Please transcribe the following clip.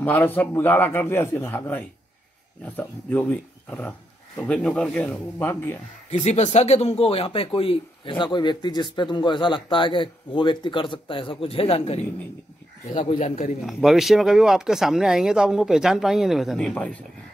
हमारा सब बिगाड़ा कर दिया इसने, हागरा ही सब जो भी कर रहा, तो फिर जो करके वो भाग गया। किसी पे शक है तुमको यहाँ पे कोई ऐसा कोई व्यक्ति जिस पे तुमको ऐसा लगता है कि वो व्यक्ति कर सकता है, ऐसा कुछ है जानकारी? नहीं। ऐसा कोई जानकारी नहीं। भविष्य में कभी वो आपके सामने आएंगे तो आप उनको पहचान पाएंगे? नहीं पहचान? नहीं पाई सके।